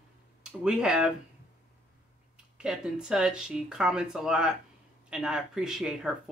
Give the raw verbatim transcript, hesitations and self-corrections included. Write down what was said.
We have kept in touch. She comments a lot, and I appreciate her for.